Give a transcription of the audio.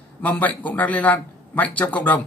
Mầm bệnh cũng đang lây lan mạnh trong cộng đồng.